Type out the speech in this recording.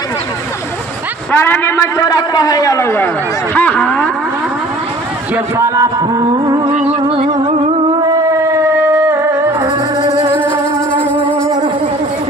बड़ा निमन तोरा कहे अलग। हाँ हाँ। के बाला।